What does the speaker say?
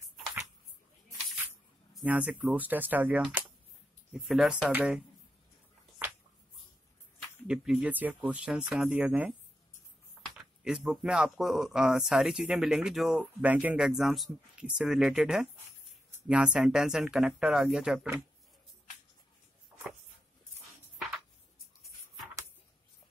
यहाँ से cloze test आ गया, ये फिलर्स आ गए, ये previous year questions यहाँ दिए गए। इस बुक में आपको सारी चीज़ें मिलेंगी जो बैंकिंग एग्जाम्स से रिलेटेड है। यहाँ sentence and connector आ गया चैप्टर।